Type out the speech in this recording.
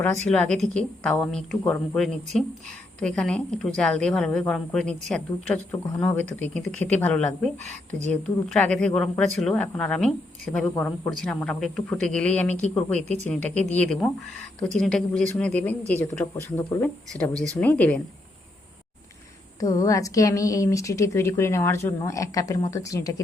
করা ছিল আগে থেকে, তাও আমি একটু গরম করে নিচ্ছি। তো এখানে একটু জাল দিয়ে ভালোভাবে গরম করে নিচ্ছি। আর দুধটা যত ঘন হবে ততই কিন্তু খেতে ভালো লাগবে। তো যেহেতু দুধটা আগে থেকে গরম করা ছিল, এখন আর আমি সেভাবে গরম করছি না। মোটামুটি একটু ফুটে গেলেই আমি কি করব, এতে চিনিটাকে দিয়ে দেবো। তো চিনিটাকে বুঝে শুনে দেবেন, যে যতটা পছন্দ করবেন সেটা বুঝে শুনেই দেবেন। তো আজকে আমি এই মিষ্টিটি তৈরি করে নেওয়ার জন্য 1 কাপের মতো চিনিটাকে